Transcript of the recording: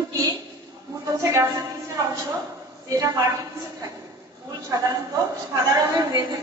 কি? মূল হচ্ছে গাছের নিচের অংশ, যেটা মাটির নিচে থাকে। মূল সাধারণত সাদা রঙের হয়ে থাকে।